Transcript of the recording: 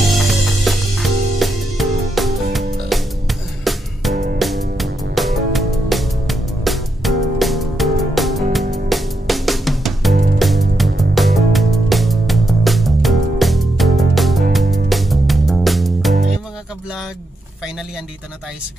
Hey mga ka-vlog, finally andito na tayo sa